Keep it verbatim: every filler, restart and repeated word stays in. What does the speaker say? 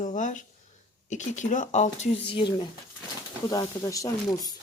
Var. iki kilo altı yüz yirmi. Bu da arkadaşlar muz.